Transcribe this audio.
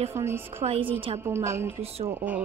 From these crazy temple melons we saw all.